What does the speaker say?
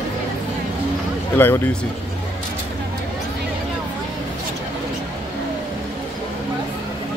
Eli, what do you see?